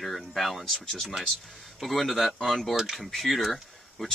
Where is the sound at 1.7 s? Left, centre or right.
Centre.